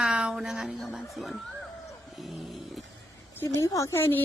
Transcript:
วนะคะนี่ค่ะบ้านสวน นี่ คลิปนี้พอแค่นี้